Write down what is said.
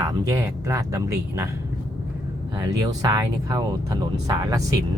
ามแยกราชดำรินะ เลี้ยวซ้ายนี่เข้าถนนสารสิน